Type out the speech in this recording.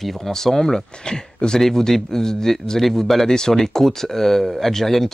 Vivre ensemble. Vous allez vous balader sur les côtes algériennes.